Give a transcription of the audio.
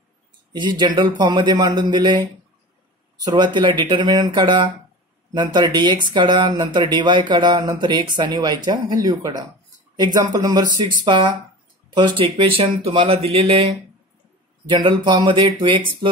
याची जनरल फॉर्ममध्ये मांडून दिले. सुरुवातीला डिटर्मिनंट काढा, नंतर डी एक्स काढा, नंतर डी वाय काढा, नंतर एक्स आणि वायच्या व्हॅल्यू काढा. Example number 6 पहा. फर्स्ट इक्वेशन तुम्हाला दिलेले आहे जनरल फॉर्ममध्ये, 2x plus.